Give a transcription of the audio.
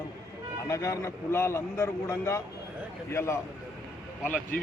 అణగారిన కులాలందరూ కూడా ఇలా వాళ్ళ జీవి.